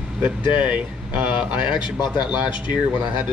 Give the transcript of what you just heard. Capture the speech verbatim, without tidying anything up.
The day. Uh, I actually bought that last year when I had to.